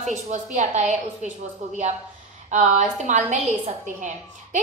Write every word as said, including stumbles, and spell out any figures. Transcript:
Face wash भी आता है, उस फेस वॉश को भी आप इस्तेमाल में ले सकते हैं।